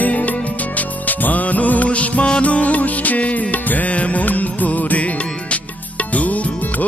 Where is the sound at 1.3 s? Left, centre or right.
Left.